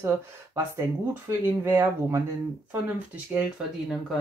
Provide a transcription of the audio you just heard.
Was denn gut für ihn wäre, wo man denn vernünftig Geld verdienen könnte.